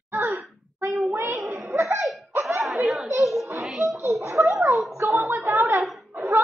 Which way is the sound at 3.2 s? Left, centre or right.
Centre.